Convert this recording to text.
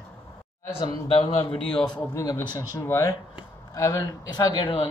Guys, that was my video of opening up the extension wire. I will, if I get